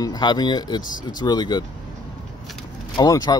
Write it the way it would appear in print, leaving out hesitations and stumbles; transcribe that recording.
Having it, it's really good. I want to try it.